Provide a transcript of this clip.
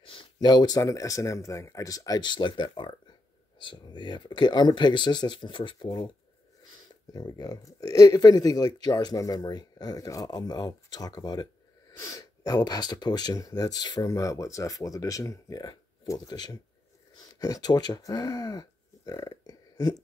No, it's not an S&M thing. I just like that art. So they have, okay, Armored Pegasus. That's from First Portal. There we go. If anything, like, jars my memory, I'll talk about it. Alabaster Potion. That's from, what's that, 4th edition? Yeah, 4th edition. Torture. Ah. All right.